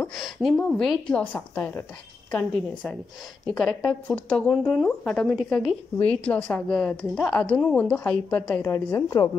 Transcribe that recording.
ನಿಮ್ಮ weight loss ಆಗ್ತಾ ಇರುತ್ತೆ ಕಂಟಿನ್ಯೂಸ್ ಆಗಿ. ನೀವು ಕರೆಕ್ಟಾಗಿ ಫುಡ್ ತೊಗೊಂಡ್ರೂ ಆಟೋಮೆಟಿಕ್ಕಾಗಿ ವೆಯ್ಟ್ ಲಾಸ್ ಆಗೋದ್ರಿಂದ ಅದನ್ನು ಒಂದು hyper thyroidism problem.